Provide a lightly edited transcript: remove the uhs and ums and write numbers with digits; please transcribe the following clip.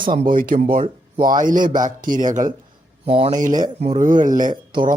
സംഭവിക്കുമ്പോൾ വായിലെ ബാക്ടീരിയകൾ മോണയിലെ മുറിവുകളിലെ തുറന്ന